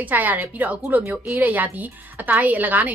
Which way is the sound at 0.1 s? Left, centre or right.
Right.